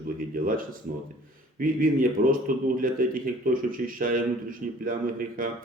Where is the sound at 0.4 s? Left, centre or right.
Right.